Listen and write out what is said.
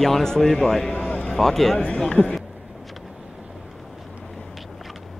Honestly, but fuck it.